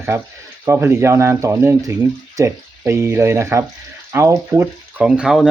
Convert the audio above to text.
ครับ ก็ผลิตยาวนานต่อเนื่องถึง 7 ปีเลยนะครับ output ของเขานะ